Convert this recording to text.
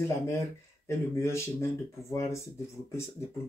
La mer est le meilleur chemin de pouvoir se développer.